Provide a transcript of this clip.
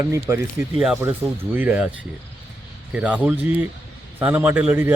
ની પરિસ્થિતિ આપણે સૌ જોઈ રહ્યા છીએ કે રાહુલજી શાના માટે લડી રહ્યા.